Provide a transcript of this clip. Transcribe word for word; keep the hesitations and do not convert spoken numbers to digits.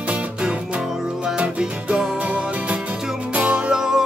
Tomorrow I'll be gone. Tomorrow.